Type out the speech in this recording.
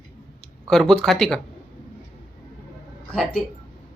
खरबूज खाते का? खाते.